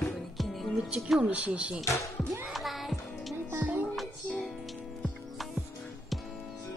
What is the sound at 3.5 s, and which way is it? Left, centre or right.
Music, right.